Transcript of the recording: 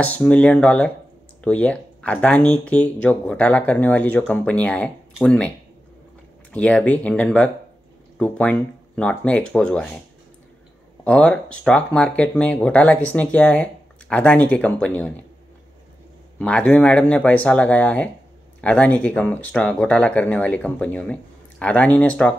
10 million dollar. तो ये अदानी की जो घोटाला करने वाली जो कंपनियां हैं उनमें यह अभी हिंडनबर्ग 2.0 में एक्सपोज हुआ है। और स्टॉक मार्केट में घोटाला किसने किया है? अदानी की कंपनियों ने। माधवी मैडम ने पैसा लगाया है अदानी की घोटाला करने वाली कंपनियों में। अदानी ने स्टॉक।